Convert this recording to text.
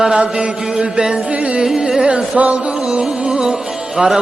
Karaldı gül benzin soldu. Kara.